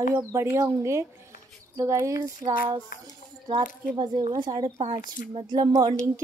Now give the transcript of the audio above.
अभी आप बढ़िया होंगे। तो गाइस रात के बजे हुए 5:30, मतलब मॉर्निंग के।